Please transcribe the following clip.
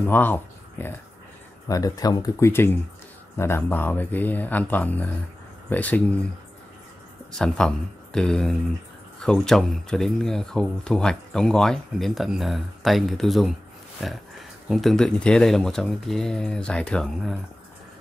Hóa học và được theo một cái quy trình là đảm bảo về cái an toàn vệ sinh sản phẩm từ khâu trồng cho đến khâu thu hoạch, đóng gói đến tận tay người tiêu dùng. Cũng tương tự như thế, đây là một trong những cái giải thưởng.